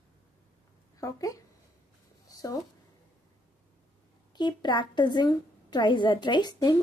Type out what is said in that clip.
Okay, so keep practicing Triza trace, then